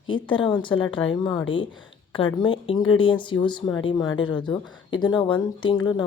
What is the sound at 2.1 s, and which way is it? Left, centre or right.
Speech, left.